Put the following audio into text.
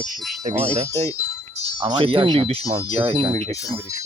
Ama İşte biz de. işte çetin Ama iyi bir düşman. Çetin İyi ajan, çetin bir düşman. bir düşman.